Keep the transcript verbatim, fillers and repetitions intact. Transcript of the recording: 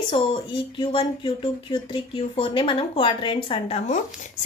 So ఈ Q one Q two Q three Q ఫోర్ని మనం quadrants అంటాము.